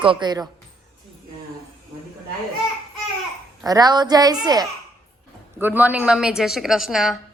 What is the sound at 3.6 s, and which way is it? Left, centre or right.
A child's voice, centre.